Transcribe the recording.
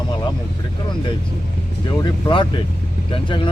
आम्हाला मोकळे करून द्यायची. जेवढे प्लॉट आहेत त्यांच्याकडनं.